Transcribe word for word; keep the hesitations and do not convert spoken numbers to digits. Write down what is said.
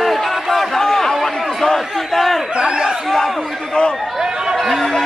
Dari awan itu tuh. Variasi lagu itu tuh.